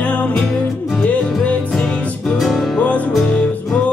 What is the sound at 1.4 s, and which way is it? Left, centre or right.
Music, left.